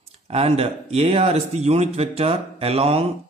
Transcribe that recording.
And AR is the unit vector along